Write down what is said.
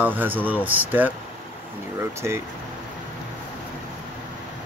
Valve has a little step when you rotate.